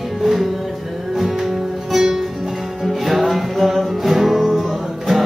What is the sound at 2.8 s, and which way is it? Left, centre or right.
Music, centre.